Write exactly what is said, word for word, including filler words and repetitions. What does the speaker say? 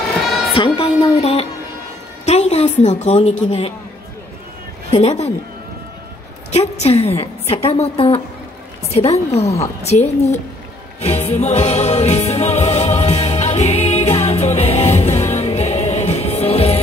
さんかいの裏、タイガースの攻撃はななばんキャッチャー坂本、背番号じゅうに。いつもいつもありがとね。なんでそれ。